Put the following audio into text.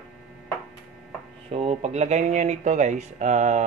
So paglagay niyo nito guys,